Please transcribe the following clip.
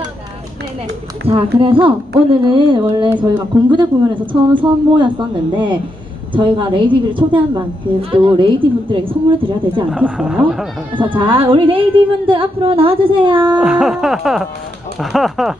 네네. 자, 그래서 오늘은 원래 저희가 군부대 공연에서 처음 선보였었는데 저희가 레이디비를 초대한 만큼 또 레이디 분들에게 선물을 드려야 되지 않겠어요? 그래서 자, 우리 레이디 분들 앞으로 나와주세요.